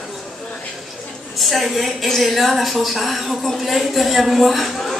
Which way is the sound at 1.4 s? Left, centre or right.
Centre.